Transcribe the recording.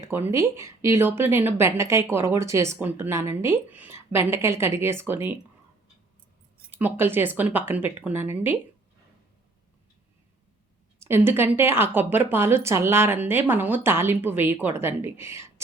పెట్టుకోండి. ఈ లోపల నేను బెండకాయ కూర కూడా చేసుకుంటున్నానండి. బెండకాయలు కడిగేసుకొని ముక్కలు చేసుకొని పక్కన పెట్టుకున్నానండి. ఎందుకంటే ఆ కొబ్బరి పాలు చల్లారందే మనము తాలింపు వేయకూడదండి.